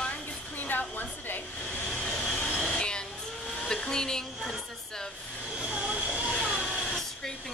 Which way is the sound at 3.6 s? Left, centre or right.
Centre.